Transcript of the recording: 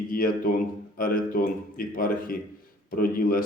Діатон, Аретон, Іпархі, Проділа.